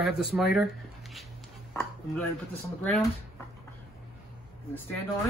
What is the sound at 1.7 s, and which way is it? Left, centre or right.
Speech, centre.